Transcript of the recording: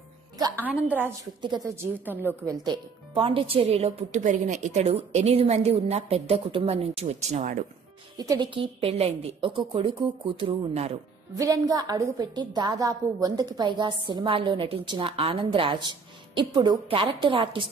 ఇక ఆనందరాజ్ వ్యక్తిగత జీవితంలోకి వెళ్తే పాండిచ్చేరిలో పుట్టి పెరిగిన ఇతడు 8 మంది ఉన్న పెద్ద కుటుంబం నుంచి వచ్చినవాడు. ఇతడికి పెళ్లైంది, ఒక కొడుకు కూతురు ఉన్నారు. విలన్ గా అడుగుపెట్టి దాదాపు 100కి పైగా సినిమాల్లో నటించిన ఆనందరాజ్ ఇప్పుడు క్యారెక్టర్ ఆర్టిస్ట్.